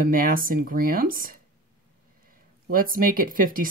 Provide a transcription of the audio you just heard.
The mass in grams. Let's make it 50